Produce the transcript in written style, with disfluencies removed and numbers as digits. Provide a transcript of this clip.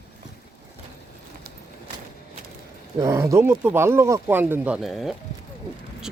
야, 너무 또 말로 갖고 안 된다네.